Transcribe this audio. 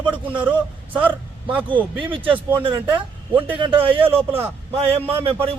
పడుకున్నారు. సార్ మాకు బియ్యం ఇచ్చేసి పోండి అంటే 1 గంట అయ్యే లోపల మా ఏమ్మా మేము పని.